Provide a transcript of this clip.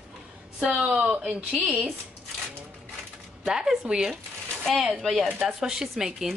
So, and cheese. That is weird. But yeah, that's what she's making.